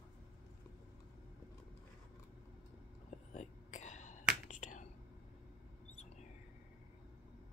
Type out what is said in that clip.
Put like edge down center.